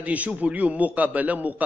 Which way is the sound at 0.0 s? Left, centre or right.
Right.